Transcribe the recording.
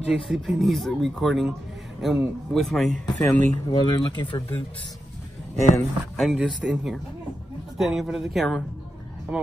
JCPenney's recording and with my family while they're looking for boots, and I'm just in here standing in front of the camera.